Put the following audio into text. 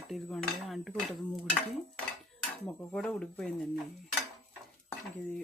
ఇదిగోండి అంటుకుంటుంది మూగుడికి. ముక్క కూడా ఉడికిపోయిందండి. ఇది.